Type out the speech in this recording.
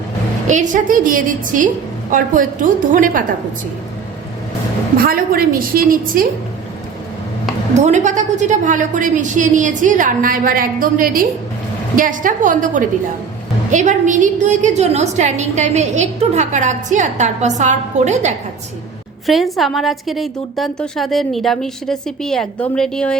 এর সাথে দিয়ে দিচ্ছি অল্প একটু ধনে পাতা কুচি। ভালো করে মিশিয়ে নিচ্ছি। ধনে পাতা কুচিটা ভালো করে মিশিয়ে নিয়েছি। রান্না এবার একদম রেডি। গ্যাসটা বন্ধ করে দিলাম। এবার মিনিট দুয়েকের জন্য স্ট্যান্ডিং টাইমে একটু ঢাকা রাখছি আর তারপর সার্ভ করে দেখাচ্ছি। ফ্রেন্ডস, আমার আজকের এই দুর্দান্ত স্বাদের নিরামিষ রেসিপি একদম রেডি হয়ে